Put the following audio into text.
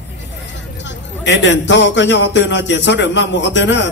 Eden Thoj, koj nyob qhov twg no ces txhob rawm maj mus qhov twg na.